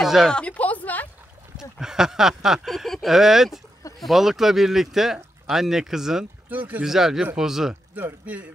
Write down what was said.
Güzel. Bir poz ver. Evet. Balıkla birlikte anne kızın Dur kızım, güzel bir dur. pozu. Dur bir.